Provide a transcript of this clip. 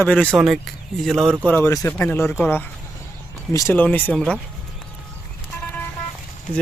বেরোইছে অনেক, এই যে লাউয়ের করা বেরোইছে, পাইনা লাউয়ের করা, মিষ্টি লাউ নিছি আমরা।